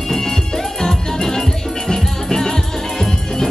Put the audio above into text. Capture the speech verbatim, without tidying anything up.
Oh, na, na, na, na, na, na.